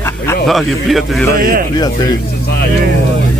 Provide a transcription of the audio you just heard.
Dragi prijatelji, dragi prijatelji.